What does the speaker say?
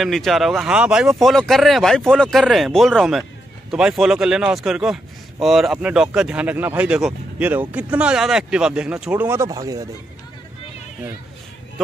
नीचे आ रहा होगा। हाँ भाई वो फॉलो कर रहे हैं भाई, फॉलो कर रहे हैं, बोल रहा हूँ मैं तो भाई। फॉलो कर लेना ऑस्कर को और अपने डॉग का ध्यान रखना भाई। देखो ये देखो कितना ज़्यादा एक्टिव, आप देखना, छोड़ूंगा तो भागेगा देखो। तो।